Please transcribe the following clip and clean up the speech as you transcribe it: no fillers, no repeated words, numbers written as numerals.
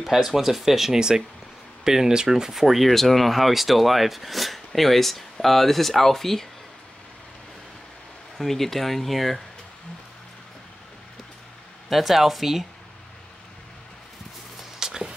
Pets. One's a fish, and he's like been in this room for 4 years. I don't know how he's still alive. Anyways, this is Alfie. Let me get down in here. That's Alfie.